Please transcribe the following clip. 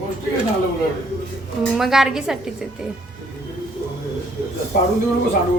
पौष्टिक आहे चांगलं उलट. मग गार्गीसाठीच येते. पाडून देऊ नको सांडू.